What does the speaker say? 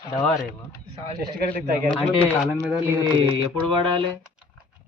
దవారేమో. అంటే ఇవి ఎప్పుడు వాడాలి?